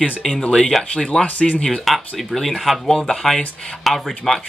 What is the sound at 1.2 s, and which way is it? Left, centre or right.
Speech, left.